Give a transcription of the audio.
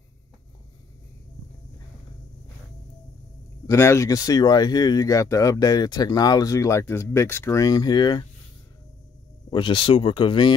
Then as you can see right here, you got the updated technology like this big screen here, which is super convenient.